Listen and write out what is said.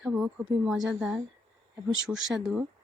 খাবো খুবই মজাদার এবং সুস্বাদু।